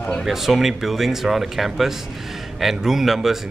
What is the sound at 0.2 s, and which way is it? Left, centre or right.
Speech, centre.